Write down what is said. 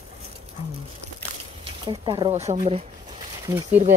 Ay, esta rosa, hombre, me sirve.